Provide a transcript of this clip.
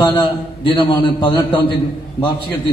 ദിനമാണ് 18-ാം വാർഷിക.